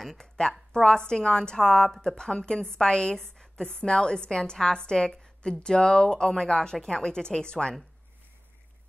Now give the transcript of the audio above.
That frosting on top, the pumpkin spice, the smell is fantastic. The dough, oh my gosh, I can't wait to taste one.